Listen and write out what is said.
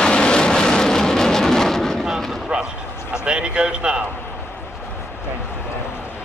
Pounds of thrust, and there he goes now.